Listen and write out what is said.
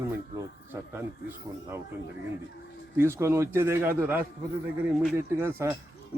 పార్లమెంట్లో చట్టాన్ని తీసుకొని రావటం జరిగింది. తీసుకొని వచ్చేదే కాదు, రాష్ట్రపతి దగ్గర ఇమీడియట్గా.